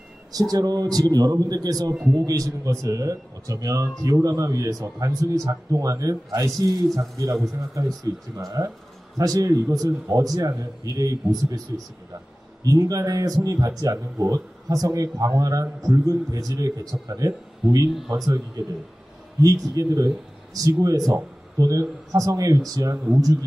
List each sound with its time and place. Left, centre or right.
0.3 s speech: right
19.4 s speech: right